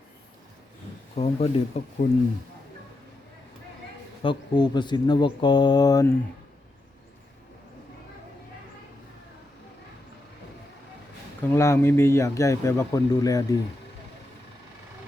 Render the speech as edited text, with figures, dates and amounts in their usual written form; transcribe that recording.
ของพระเดชพระคุณ พระครูประสิทธิ์นวกร ข้างล่างไม่มีอยากใหญ่แปลว่าคนดูแลดี